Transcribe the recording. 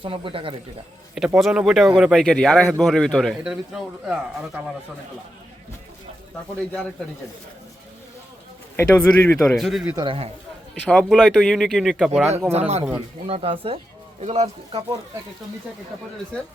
95 টাকা রেট এটা। এটা 95 টাকা করে পাইকারি, 2.5 হাত বহরের ভিতরে। এটার ভিতরেও আরো কালার আছে অনেকগুলা। তারপরে এই যে আরেকটা ডিজাইন। এটাও জুরির ভিতরে। জুরির ভিতরে, হ্যাঁ। সবগুলাই তো ইউনিক ইউনিক কাপড়, আনকমন আনকমন। ওনাটা আছে। এগুলো আর কাপড় এক একটা নিচে এক একটা পরে রয়েছে।